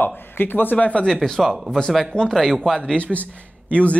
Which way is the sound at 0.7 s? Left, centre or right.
Left.